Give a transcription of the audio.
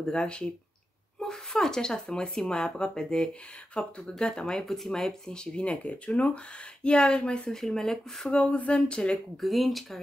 Drag și mă face așa să mă simt mai aproape de faptul că gata, mai e puțin, mai e puțin și vine Crăciunul. Iarăși mai sunt filmele cu Frozen, cele cu Grinch, care